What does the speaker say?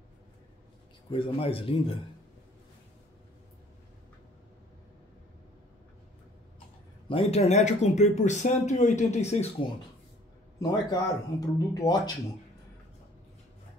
Que coisa mais linda. Na internet eu comprei por 186 conto. Não é caro, é um produto ótimo.